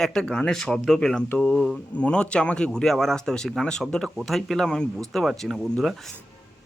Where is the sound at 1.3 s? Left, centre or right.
Left.